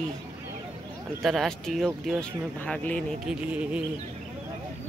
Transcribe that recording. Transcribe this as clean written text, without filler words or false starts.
अंतर्राष्ट्रीय योग दिवस में भाग लेने के लिए।